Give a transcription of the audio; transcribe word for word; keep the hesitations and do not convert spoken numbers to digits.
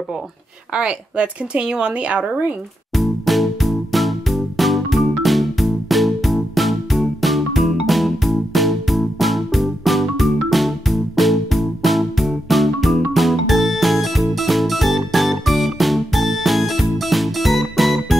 All right, let's continue on the outer ring.